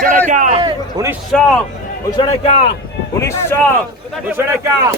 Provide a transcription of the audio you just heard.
টাকা 1900, 1900 টাকা, 1900, 1900 টাকা।